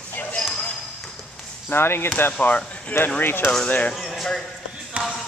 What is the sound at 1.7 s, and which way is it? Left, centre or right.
Speech, left.